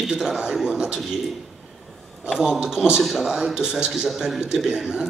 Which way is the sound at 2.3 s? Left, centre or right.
Centre.